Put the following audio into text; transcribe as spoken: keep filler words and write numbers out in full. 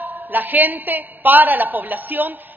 la gente, para la población.